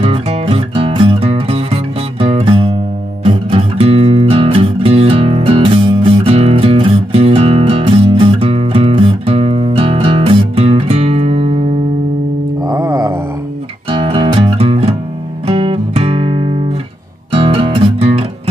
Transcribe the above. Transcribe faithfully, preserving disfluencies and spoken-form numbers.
Ah.